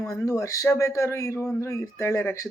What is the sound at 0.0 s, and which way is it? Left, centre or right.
Speech, left.